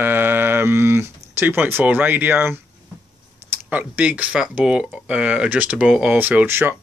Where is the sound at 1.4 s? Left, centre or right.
Right.